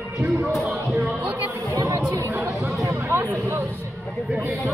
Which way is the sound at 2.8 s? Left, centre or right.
Right.